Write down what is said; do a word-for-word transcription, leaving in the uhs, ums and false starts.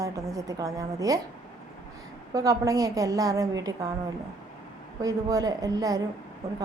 ആയിട്ടൊന്ന് ചെത്തിക്കളഞ്ഞാൽ മതിയേ. ഇപ്പോൾ കപ്പളങ്ങയൊക്കെ എല്ലാവരുടെയും വീട്ടിൽ കാണുമല്ലോ. അപ്പോൾ ഇതുപോലെ എല്ലാവരും ഒരു.